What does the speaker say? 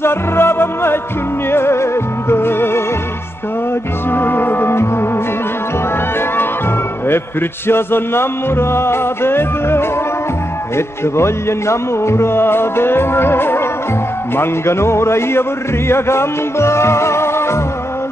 Sarà per me più niente sta gioventù. E perciò sono innamorato di te e ti voglio innamorare di me. Manca un'ora io vorrei campare.